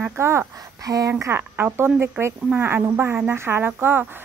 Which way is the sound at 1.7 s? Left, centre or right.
Right.